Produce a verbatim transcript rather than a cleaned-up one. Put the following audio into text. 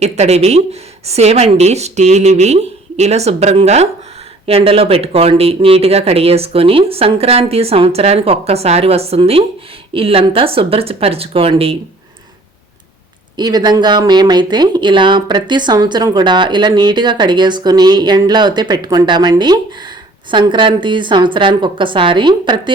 ఇత్తడివి, సేవండి steel ఇవి. ఇలా శుభ్రంగా ఎండలో పెట్టుకోండి. నీట్గా కడిగేసుకొని సంక్రాంతి సంవత్సరానికి ఒక్కసారి వస్తుంది, ఇల్లంతా శుభ్రపరచుకోండి. ఈ విధంగా మేమైతే ఇలా ప్రతి సంవత్సరం కూడా ఇలా నీట్గా కడిగేసుకుని ఎండలో అయితే పెట్టుకుంటామండి. సంక్రాంతి సంవత్సరానికి ఒక్కసారి ప్రతి.